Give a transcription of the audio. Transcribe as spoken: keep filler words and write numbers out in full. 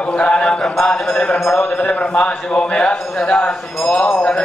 ब्रह्माधिपति ब्रह्मणोधिपति ब्रह्मा शिवो मे अस्तु सदा शिवो।